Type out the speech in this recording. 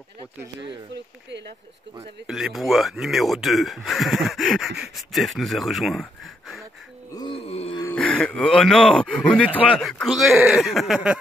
Protéger. Il faut le couper là, ce que vous avez fait. Les bois numéro 2. Steph nous a rejoint. Oh non, on est trois, courez.